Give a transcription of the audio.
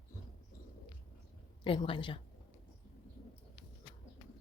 Ayan, kumakain na siya.